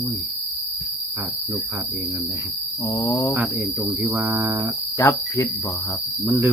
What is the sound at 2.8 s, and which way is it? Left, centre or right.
Cricket, centre.